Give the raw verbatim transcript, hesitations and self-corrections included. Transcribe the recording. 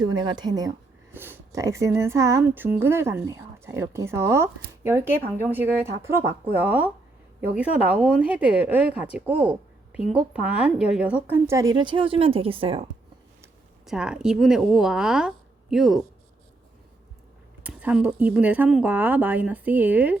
분해가 되네요. 자, x는 삼, 중근을 갖네요. 자, 이렇게 해서 열 개 방정식을 다 풀어봤고요. 여기서 나온 해들을 가지고 빙고판 열여섯 칸짜리를 채워주면 되겠어요. 자, 이분의 오와 육, 이분의 삼과 마이너스 일,